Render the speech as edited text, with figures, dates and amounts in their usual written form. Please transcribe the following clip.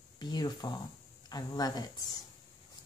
Beautiful. I love it.